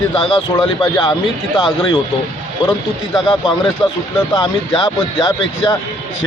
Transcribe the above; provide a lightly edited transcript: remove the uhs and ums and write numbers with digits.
ती जागा सोडायला पाहिजे, आम्ही तिथं आग्रही होतो, परंतु ती जागा काँग्रेसला सुटलं तर आम्ही ज्यापेक्षा.